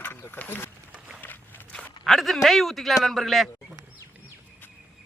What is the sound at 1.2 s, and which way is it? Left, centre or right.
Walk, left.